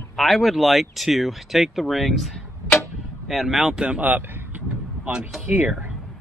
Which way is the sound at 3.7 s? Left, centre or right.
Centre.